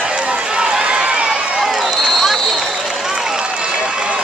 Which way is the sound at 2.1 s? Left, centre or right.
Centre.